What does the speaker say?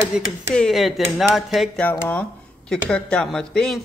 As you can see, it did not take that long to cook that much beans.